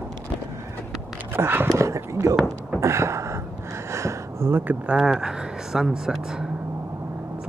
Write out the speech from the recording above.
There we go. Look at that sunset. It's